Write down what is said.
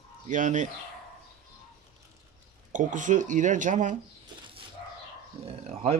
Yani kokusu iğrenç ama hayvan.